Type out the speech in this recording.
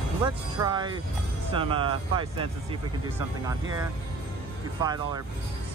Let's try some 5 cents and see if we can do something on here. Do $5.